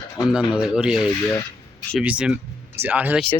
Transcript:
Ondan dolayı oraya eğiliyor. Şu bizim arkadaki.